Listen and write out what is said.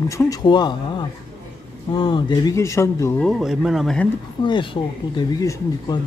엄청 좋아. 내비게이션도 웬만하면 핸드폰에서 또 내비게이션 있고.